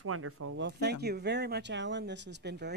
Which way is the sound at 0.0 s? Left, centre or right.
Right.